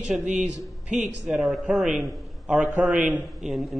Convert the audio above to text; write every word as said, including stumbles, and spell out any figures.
Each of these peaks that are occurring are occurring in, in